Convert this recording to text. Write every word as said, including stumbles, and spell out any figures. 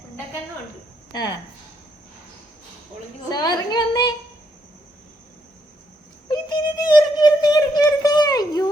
ഉണ്ടക്കണ്ണുണ്ട്. ആ, സോ ഇറങ്ങി വന്നേ. ഉയ്യ്, ദേ, ദേ, ദേ, ഇറങ്ങി വരുന്നേ, ഇറങ്ങി വരുന്നേ. അയ്യോ.